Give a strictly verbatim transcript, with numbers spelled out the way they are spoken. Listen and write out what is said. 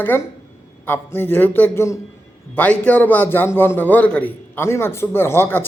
কেন, আপনি যেহেতু একজন বাইকার বা যানবাহন ব্যবহারকারী, আমি মাকসুদ ভাইয়ের হক আছে।